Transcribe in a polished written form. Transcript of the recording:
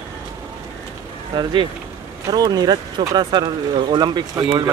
Sir जी, sir वो Neeraj Chopra sir Olympics में gold.